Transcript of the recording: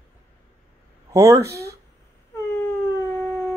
Horse.